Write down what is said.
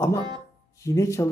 Ama yine